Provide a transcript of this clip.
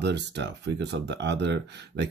Stuff, because of the other, like.